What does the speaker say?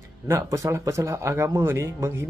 Nak pesalah-pesalah agama ni menghina.